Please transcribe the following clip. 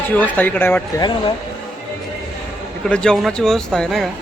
व्यवस्था इकडे आहे वाटते, आहे ना? इकडे जेवणाची व्यवस्था आहे ना का?